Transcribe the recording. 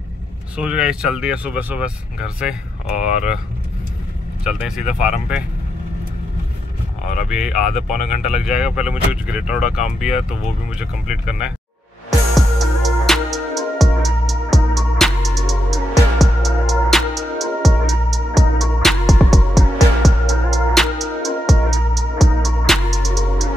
So guys चल दिया सुबह सुबह घर से और चलते हैं सीधा फार्म पे। और अभी आधा पौना घंटा लग जाएगा। पहले मुझे कुछ ग्रेटर नोएडा काम भी है तो वो भी मुझे कंप्लीट करना है।